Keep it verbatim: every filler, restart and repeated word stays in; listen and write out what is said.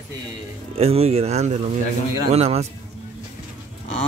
Es muy grande lo mío. Muy grande? Una más.